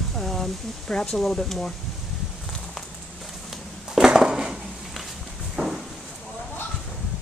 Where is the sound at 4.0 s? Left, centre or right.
Centre.